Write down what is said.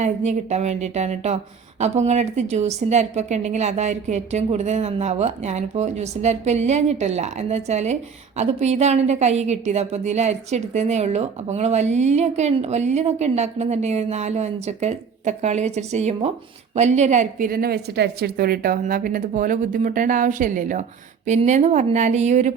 അരിഞ്ഞ് കിട്ടാൻ വേണ്ടിയിട്ടാണ് കേട്ടോ. അപ്പോൾ നിങ്ങളുടെ അടുത്ത് ജ്യൂസിന്റെ അരിപ്പൊക്കെ ഉണ്ടെങ്കിൽ അതായിരിക്കും ഏറ്റവും കൂടുതൽ നന്നാവുക. ഞാനിപ്പോൾ ജ്യൂസിന്റെ അരിപ്പ് ഇല്ലാഞ്ഞിട്ടല്ല, എന്താ വെച്ചാൽ അതിപ്പോൾ ഇതാണ് എന്റെ കൈ കിട്ടിയത്. അപ്പോൾ ഇതിൽ അരിച്ചെടുത്തതേ ഉള്ളൂ. അപ്പോൾ നിങ്ങൾ വലിയതൊക്കെ ഉണ്ടാക്കണമെന്നുണ്ടെങ്കിൽ ഒരു 4-5 തക്കാളി വെച്ചിട്ട് ചെയ്യുമ്പോൾ വലിയൊരു അരിപ്പീരനെ വെച്ചിട്ട് അരിച്ചെടുത്തോളൂ കേട്ടോ. എന്നാൽ പിന്നെ ഇതുപോലെ ബുദ്ധിമുട്ടേണ്ട ആവശ്യമില്ലല്ലോ. പിന്നെയെന്ന് പറഞ്ഞാൽ ഈ ഒരു